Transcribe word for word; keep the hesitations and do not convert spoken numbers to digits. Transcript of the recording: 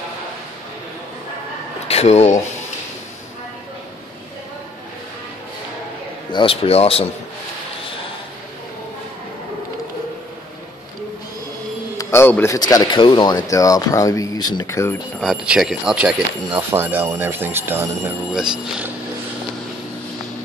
Cool. That was pretty awesome. Oh, but if it's got a code on it, though, I'll probably be using the code. I'll have to check it. I'll check it, and I'll find out when everything's done and over with.